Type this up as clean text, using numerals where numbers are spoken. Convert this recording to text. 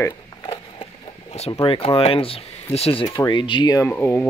Some brake lines. This is it for a GM01.